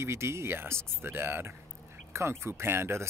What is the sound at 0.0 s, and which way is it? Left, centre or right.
Speech, right.